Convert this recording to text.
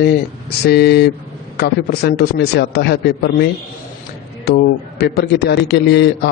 से काफ़ी परसेंट उसमें से आता है पेपर में। तो पेपर की तैयारी के लिए।